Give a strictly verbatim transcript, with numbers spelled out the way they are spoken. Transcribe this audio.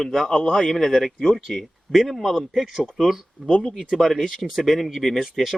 Allah'a yemin ederek diyor ki, benim malım pek çoktur, bolluk itibariyle hiç kimse benim gibi mesut yaşamaz.